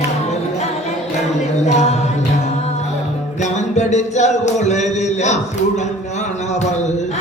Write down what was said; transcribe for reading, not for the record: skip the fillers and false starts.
ഞാൻ പഠിച്ച കോളേജിലെ സ്റ്റുഡന്റാണവൾ.